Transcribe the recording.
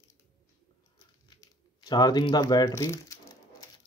Charging the battery.